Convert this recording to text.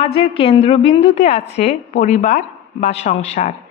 সমাজের কেন্দ্রবিন্দুতে আছে পরিবার বা সংসার।